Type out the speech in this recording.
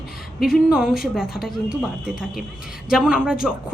বিভিন্ন অংশে ব্যথাটা কিন্তু বাড়তে থাকে। যেমন আমরা যখন